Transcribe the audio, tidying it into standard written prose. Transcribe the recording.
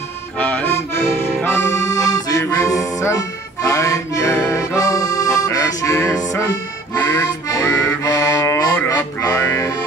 Kein Mensch kann sie wissen, kein Jäger erschießen mit Pulver oder Blei.